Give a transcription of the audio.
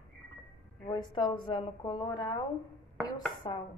Vou estar usando o colorau e o sal.